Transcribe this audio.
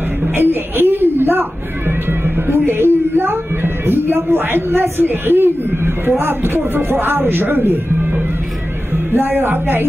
العلة، والعلة هي مؤنث العلم، وراه مذكور في القرآن، رجعوا ليه. لا يرعون.